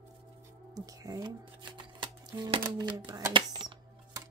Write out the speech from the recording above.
Okay. And the advice.